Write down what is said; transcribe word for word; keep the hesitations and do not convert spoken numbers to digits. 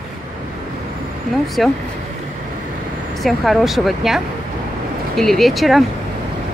Ну все. Всем хорошего дня или вечера.